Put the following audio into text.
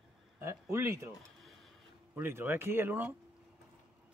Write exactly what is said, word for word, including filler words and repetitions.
¿Eh? Un litro. Un litro. ¿Ves aquí el uno?